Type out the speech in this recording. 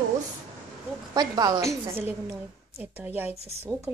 Лук Хватит баловаться. Заливной. Это яйца с луком.